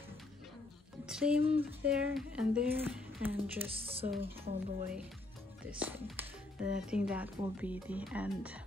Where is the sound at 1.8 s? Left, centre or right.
Centre.